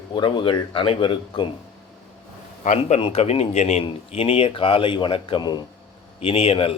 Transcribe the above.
உறவுகள் அனைவருக்கும் அன்பன் கவிநெஞ்சனின் இனிய காலை வணக்கமும் இனிய நல்.